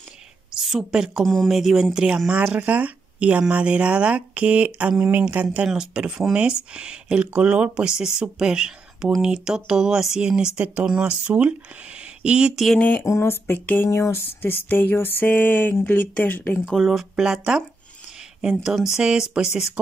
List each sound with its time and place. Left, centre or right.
0.5 s a woman's voice: centre
1.2 s speech: centre
1.5 s speech: centre; by 5.1 s right
5.3 s speech: right
5.6 s speech: centre
10.6 s speech: right
12.0 s a sound: centre
13.0 s speech: left
13.8 s a sound: left
15.9 s speech: left
16.6 s speech: centre
17.3 s speech: centre